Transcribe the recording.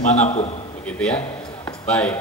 Manapun, begitu ya. Baik.